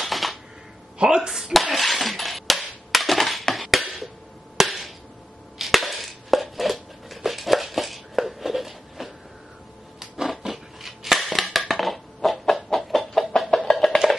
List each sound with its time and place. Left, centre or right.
0.0 s typewriter: centre
0.9 s speech: centre
1.4 s a sound: centre
5.6 s chopping: centre
7.2 s a sound: centre
13.4 s music: centre